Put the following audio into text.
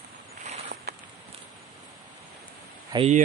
Hãy.